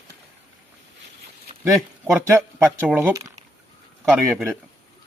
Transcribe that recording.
ദേ കുറച്ച് പച്ചമുളകും കറിവേപ്പില.